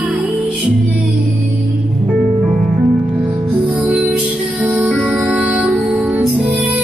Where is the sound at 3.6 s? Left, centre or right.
Right.